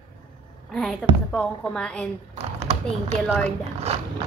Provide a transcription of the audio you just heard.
Ay, tapos na po akong kumain. Thank you, Lord.